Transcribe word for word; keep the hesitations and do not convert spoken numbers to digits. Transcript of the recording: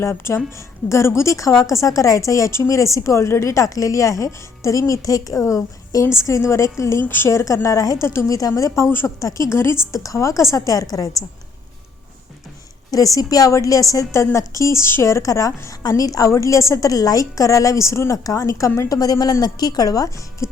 गुलाबजाम. घरगुती खवा कसा करायचा याची मी रेसिपी ऑलरेडी टाकलेली आहे, तरी मी इथे एक एंड स्क्रीनवर एक लिंक शेअर करणार आहे, तर तुम्ही त्यामध्ये पाहू शकता की घरीच खवा कसा तयार करायचा. रेसिपी आवडली असेल तर नक्की शेअर करा आणि आवडली असेल तर लाईक करायला विसरू नका आणि कमेंटमध्ये मला नक्की कळवा की.